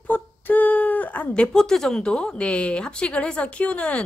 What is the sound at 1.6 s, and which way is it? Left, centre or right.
A woman's voice, centre.